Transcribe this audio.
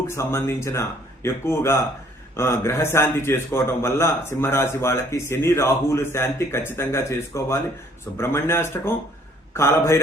సంబంధించిన ఎక్కువగా గ్రహశాంతి చేసుకోవటం వల్ల సింహరాశి వాళ్ళకి శని రాహువుల శాంతి ఖచ్చితంగా చేసుకోవాలి. సుబ్రహ్మణ్యాష్టకం, కాలభైరవ.